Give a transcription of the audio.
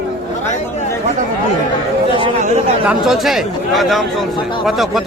দাম চলছে? দাম চলছে। কত কত?